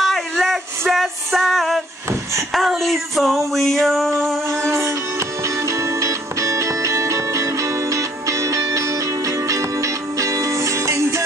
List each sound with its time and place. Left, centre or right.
0.0 s music: centre
2.5 s a sound: centre
4.5 s music: right